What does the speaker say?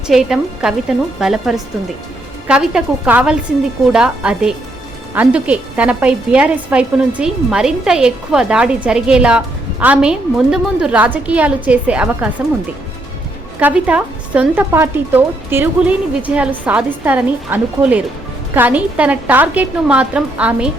చేయటం కవితను బలపరుస్తుంది. కవితకు కావాల్సింది కూడా అదే. అందుకే తనపై బీఆర్ఎస్ వైపు నుంచి మరింత ఎక్కువ దాడి జరిగేలా ఆమె ముందు ముందు రాజకీయాలు చేసే అవకాశం ఉంది. కవిత సొంత పార్టీతో తిరుగులేని విజయాలు సాధిస్తారని అనుకోలేరు. కానీ తన టార్గెట్ను మాత్రం ఆమె